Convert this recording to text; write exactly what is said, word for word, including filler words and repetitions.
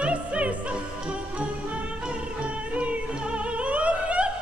Es esa?